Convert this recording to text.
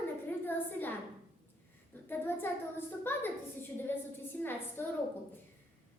Не кривдила селян. Та 20 листопада 1918 року.